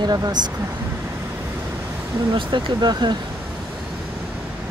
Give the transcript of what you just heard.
Ravasco. Masz takie dachy.